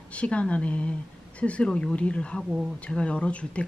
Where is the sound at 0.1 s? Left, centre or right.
Centre.